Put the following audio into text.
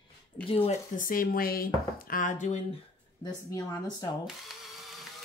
Do it the same way doing this meal on the stove.